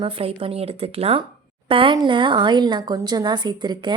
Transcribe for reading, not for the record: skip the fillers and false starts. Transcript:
Fry பண்ணி எடுத்துக்கலாம். பேனில் ஆயில் நான் கொஞ்சம் தான் சேர்த்துருக்கேன்.